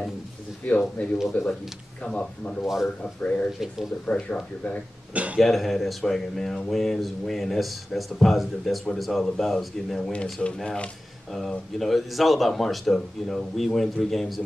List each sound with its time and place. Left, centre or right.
0.7 s speech: left
2.6 s speech: centre
3.0 s speech: left
5.1 s speech: right
5.4 s speech: centre
11.8 s speech: centre